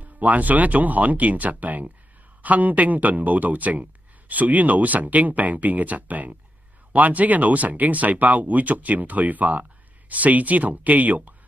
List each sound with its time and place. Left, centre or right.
0.0 s speech: right